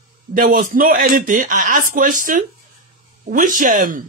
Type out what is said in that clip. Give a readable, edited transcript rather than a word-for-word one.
There was no anything. I asked question, which.